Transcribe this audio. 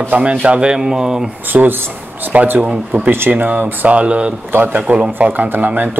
Apartamente avem sus spațiu cu piscină, sală, toate acolo îmi fac antrenamentul.